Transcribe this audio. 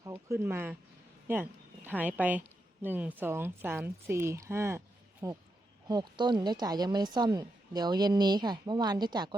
เขาขึ้นมา เนี่ยหายไปหนึ่งสองสามสี่ห้าหก หกต้นยายจ๋ายังไม่ได้ซ่อม เดี๋ยวเย็นนี้ค่ะ เมื่อวานยายจ๋าก็